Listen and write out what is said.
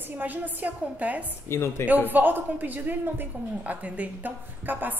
Imagina se acontece, e não tem eu volto com o pedido e ele não tem como atender. Então, capacita.